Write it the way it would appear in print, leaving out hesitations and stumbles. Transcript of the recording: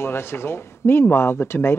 Meanwhile, the tomato